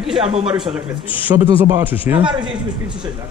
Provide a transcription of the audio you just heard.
Bliżej albo Mariusza Żaklewskiego. Trzeba by to zobaczyć, nie? No Mariusz jeździł już 5 czy 6 lat.